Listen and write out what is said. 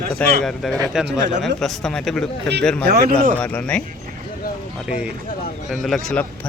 తిరుపతయ్య గారి దగ్గర అయితే అందుబాటులో ఉన్నాయి. ప్రస్తుతం అయితే ఇప్పుడు పెబ్బేరు మార్కెట్లో అందుబాటులో ఉన్నాయి. మరి 2 లక్షల.